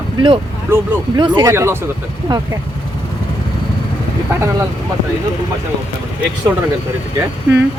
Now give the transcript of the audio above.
Blue. Blue, blue. Blue ಸಿಗುತ್ತೆ. ಎಲ್ಲೋ ಸಿಗುತ್ತೆ. ಈ ಪ್ಯಾಟರ್ನ್ ಎಲ್ಲ ತುಂಬಾ ಚೆನ್ನಾಗಿ, ಇದು ತುಂಬಾ ಚೆನ್ನಾಗಿ ಹೋಗುತ್ತೆ madam. X shoulder ಅಂತ ಹೇಳ್ತಾರೆ ಇದಕ್ಕೆ.